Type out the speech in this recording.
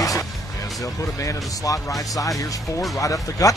As they'll put a man in the slot right side. Here's Ford right up the gut.